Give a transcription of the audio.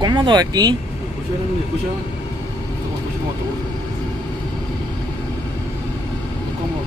Cómodo aquí. Escucha, escucha. Escucha como autobús. Muy cómodo.